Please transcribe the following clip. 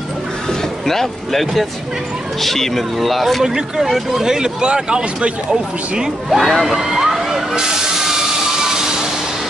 Nou, leuk dit. Zie je me lachen. Oh, maar nu kunnen we door het hele park alles een beetje overzien. Ja, maar...